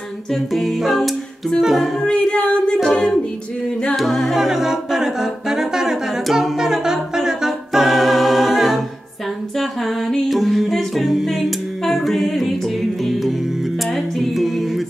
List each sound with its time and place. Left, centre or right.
0.3 s music: centre
2.0 s singing: centre
3.9 s music: centre
4.4 s a capella: centre
11.1 s music: centre
13.9 s music: centre